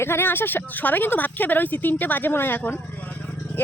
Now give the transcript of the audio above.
এখানে আসা সবাই কিন্তু ভাত খেয়ে বেরোইছি, 3টে বাজে মনে হয় এখন।